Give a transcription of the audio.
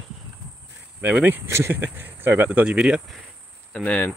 Bear with me. Sorry about the dodgy video. And then